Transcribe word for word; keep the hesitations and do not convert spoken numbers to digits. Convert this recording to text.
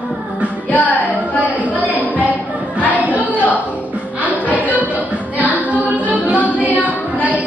열. 좋아요. 이번엔 발, 발 안쪽으로, 안쪽으로, 네, 안쪽으로 쭉 눌러주세요. 바닥에.